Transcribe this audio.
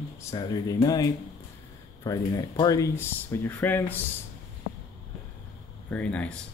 Saturday night, Friday night parties with your friends. Very nice.